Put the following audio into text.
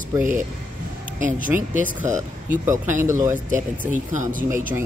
Bread and drink this cup, you proclaim the Lord's death until he comes. You may drink.